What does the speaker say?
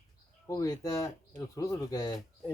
কবি এটা ছোট ছোট কে?